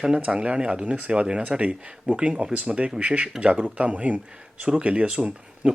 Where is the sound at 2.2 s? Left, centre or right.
Right.